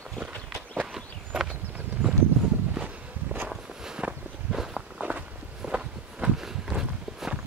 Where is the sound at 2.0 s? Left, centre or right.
Right.